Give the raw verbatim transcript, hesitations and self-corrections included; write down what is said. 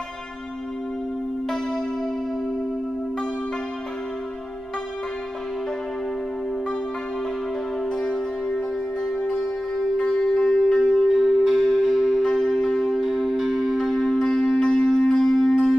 (no speech)